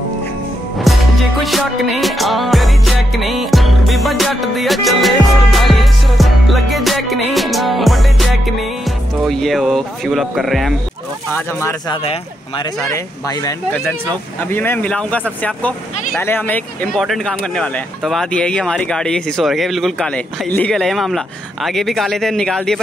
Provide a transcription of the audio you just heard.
जे कोई शक नहीं करी चेक नहीं, बीबा जट दिया चले सरदारी, लगे जैक नहीं वड्डे जैक नहीं। तो ये वो फ्यूल अप कर रहे हैं हम। तो आज हमारे साथ है हमारे सारे भाई बहन कजन्स लोग। अभी मैं मिलाऊंगा सबसे आपको। पहले हम एक इम्पोर्टेंट काम करने वाले हैं। तो बात यह है कि हमारी गाड़ी के शीशे हो रखे हैं बिल्कुल काले, इलीगल है ये मामला। आगे भी काले थे, निकाल दिए।